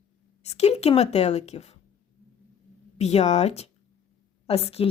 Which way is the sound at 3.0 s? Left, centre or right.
Left.